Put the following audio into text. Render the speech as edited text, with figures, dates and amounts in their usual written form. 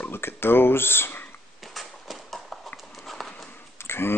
Look at those. Okay,